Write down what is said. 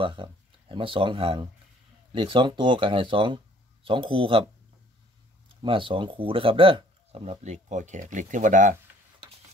ครับ ให้มาสองหาง เลขสองตัวก็ให้สองคู่ครับ มาสองคู่นะครับเด้อ สำหรับเลขพ่อแขก เลขเทวดา